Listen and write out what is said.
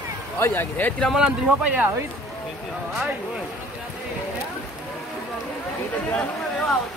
Oye, aquí se tira malandrijo para allá, ¿viste? Ay, güey.